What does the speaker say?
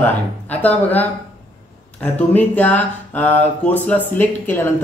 आहे. आता बघा, तुम्ही त्या कोर्सला सिलेक्ट केल्यानंतर.